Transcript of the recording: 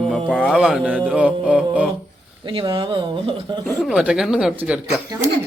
പാവാണ് അത്. ഓ ഓ ഓ. കുഞ്ഞു ബാബോ. ഒറ്റക്കണ്ണ് കുറച്ച് കിടക്കാം.